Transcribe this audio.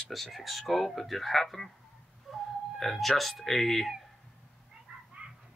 Specific scope, it did happen, and just a